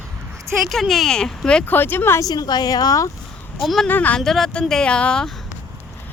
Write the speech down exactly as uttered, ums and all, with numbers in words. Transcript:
최현님, 왜 거짓말 하시는 거예요? 엄마는 안 들었던데요.